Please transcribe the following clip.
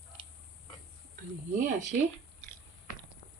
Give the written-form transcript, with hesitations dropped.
आणि ही अशी.